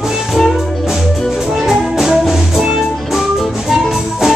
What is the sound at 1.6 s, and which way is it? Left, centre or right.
Music, centre.